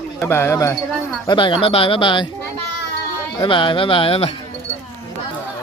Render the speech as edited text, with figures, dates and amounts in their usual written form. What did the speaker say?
บ๊ายบายบ๊ายบายบ๊ายบายกันบ๊ายบายบ๊ายบาย บ๊ายบายบ๊ายบายบ๊ายบาย.